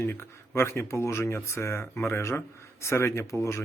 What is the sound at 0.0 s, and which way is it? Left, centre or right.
Speech, left.